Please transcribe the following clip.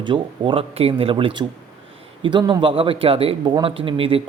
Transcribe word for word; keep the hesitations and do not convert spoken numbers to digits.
ഉറക്കെ നിലവിളിച്ചു. ഇതൊന്നും വകവയ്ക്കാതെ ബോണറ്റിന് മീതെ.